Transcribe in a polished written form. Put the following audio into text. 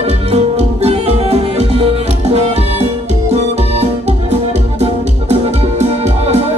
Vamos a ver.